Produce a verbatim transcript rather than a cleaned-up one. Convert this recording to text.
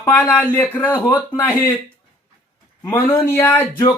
बापाला लेकर होत नाहीत म्हणून या जो.